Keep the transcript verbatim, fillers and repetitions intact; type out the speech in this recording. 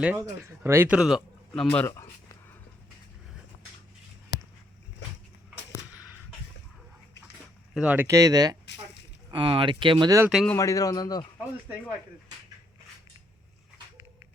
ರೈತರದು number. ಇದು ಅಡಿಕೆ ಇದೆ. ಹಾಂ, ಅಡಿಕೆ ಮಧ್ಯದಲ್ಲಿ ತೆಂಗು ಮಾಡಿದ್ರೆ ಒಂದೊಂದು. ಹೌದು ಸರ್, ತೆಂಗು ಹಾಕಿದೆ.